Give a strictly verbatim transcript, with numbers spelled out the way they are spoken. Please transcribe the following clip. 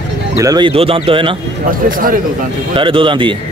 जलाल भाई, ये दो दांत तो है ना? सारे दो दांत। सारे दो दांत ही है।